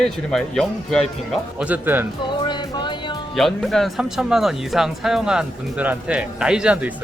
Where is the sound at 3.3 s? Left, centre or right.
Centre.